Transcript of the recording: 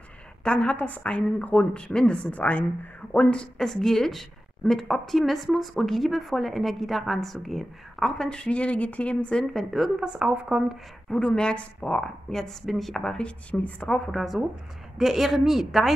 Dann hat das einen Grund, mindestens einen. Und es gilt, mit Optimismus und liebevoller Energie daran zu gehen. Auch wenn es schwierige Themen sind, wenn irgendwas aufkommt, wo du merkst, boah, jetzt bin ich aber richtig mies drauf oder so. Der Eremit, dein